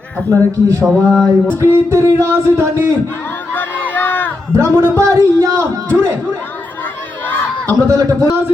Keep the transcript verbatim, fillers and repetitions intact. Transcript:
আপনারা কি সবাই সংস্কৃতির রাজধানী ব্রাহ্মণবাড়িয়া জুড়ে আমরা তাহলে একটা।